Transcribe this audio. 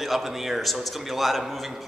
Up in the air, so it's going to be a lot of moving